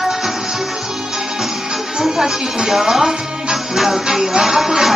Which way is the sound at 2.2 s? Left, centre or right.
Centre.